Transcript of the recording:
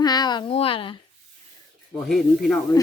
หาว่างัวน่ะ บ่เห็นพี่น้องเอ้ย